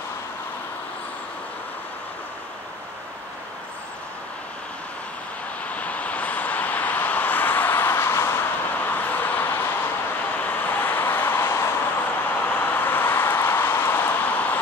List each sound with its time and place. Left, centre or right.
5.6 s vehicle: centre